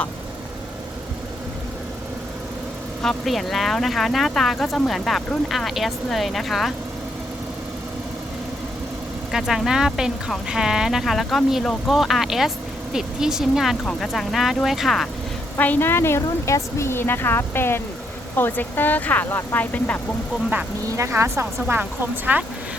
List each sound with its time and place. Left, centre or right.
3.0 s speech: centre
9.3 s speech: centre
15.5 s a woman's voice: left
20.9 s speech: right